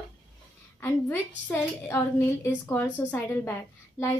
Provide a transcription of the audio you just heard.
And which cell organelle is called suicidal bag?